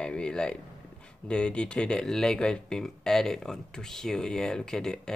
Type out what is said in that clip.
We like the detail that Lego has been added onto here. Yeah, look at the.